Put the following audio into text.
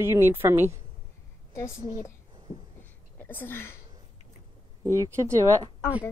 Do you need from me? Just need. You could do it.